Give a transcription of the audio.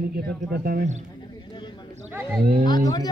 Keeper के दशा में।